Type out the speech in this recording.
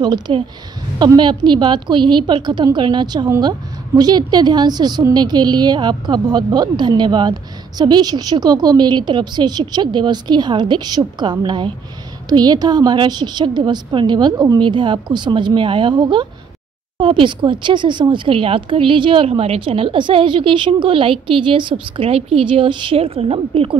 छोड़ते हैं। अब मैं अपनी बात को यहीं पर ख़त्म करना चाहूँगा। मुझे इतने ध्यान से सुनने के लिए आपका बहुत बहुत धन्यवाद। सभी शिक्षकों को मेरी तरफ से शिक्षक दिवस की हार्दिक शुभकामनाएं। तो ये था हमारा शिक्षक दिवस पर निबंध। उम्मीद है आपको समझ में आया होगा। आप इसको अच्छे से समझकर याद कर लीजिए और हमारे चैनल असा एजुकेशन को लाइक कीजिए, सब्सक्राइब कीजिए और शेयर करना बिल्कुल।